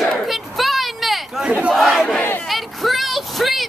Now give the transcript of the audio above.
Confinement! Confinement! And cruel treatment!